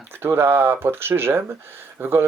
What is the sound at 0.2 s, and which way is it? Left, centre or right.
Speech, right.